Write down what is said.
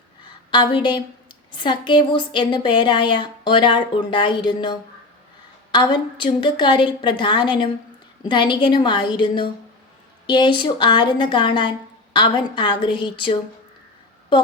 അവിടെ സക്കേവൂസ് എന്നു പേരായ ഒരാൾ ഉണ്ടായിരുന്നു. അവൻ ചുങ്കക്കാരിൽ പ്രധാനനും ധനികനുമായിരുന്നു. യേശു ആരെന്ന് കാണാൻ അവൻ ആഗ്രഹിച്ചു.